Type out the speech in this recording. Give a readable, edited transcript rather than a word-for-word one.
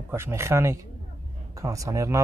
Каш механик, кондиционер.